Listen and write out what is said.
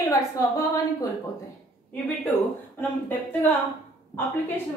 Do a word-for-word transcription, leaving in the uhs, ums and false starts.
వాటి స్వభావాన్ని కోల్పోతాయి. ఈ బిట్టు మనం డెప్త్గా అప్లికేషన్.